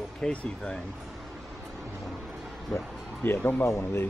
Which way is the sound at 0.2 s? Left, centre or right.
Centre.